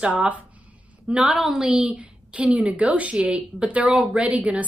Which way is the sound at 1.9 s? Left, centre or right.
Right.